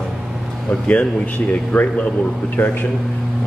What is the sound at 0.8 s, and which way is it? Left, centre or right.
Speech, left.